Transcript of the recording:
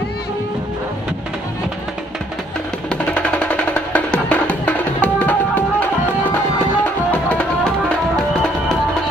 (no speech)